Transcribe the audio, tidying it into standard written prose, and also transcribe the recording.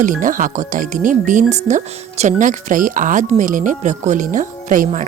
ಹಾಕೋತಾ ಇದ್ದೀನಿ. ಬೀನ್ಸ್ನ ಚೆನ್ನಾಗಿ ಫ್ರೈ ಆದಮೇಲೆ ಬ್ರಕೋಲಿನ ಫ್ರೈ.